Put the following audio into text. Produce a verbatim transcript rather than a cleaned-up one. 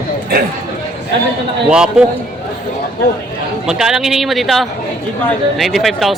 Wapo. Magkano ang hinihingi mo dito? ninety-five thousand.